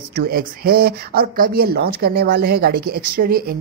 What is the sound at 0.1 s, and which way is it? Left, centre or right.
Speech, right.